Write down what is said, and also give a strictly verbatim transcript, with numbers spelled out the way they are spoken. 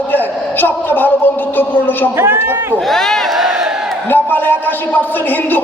সবচেয়ে ভালো বন্ধুত্বপূর্ণ সম্পর্ক থাকতো। নেপালে একাশি পার্সেন্ট হিন্দু।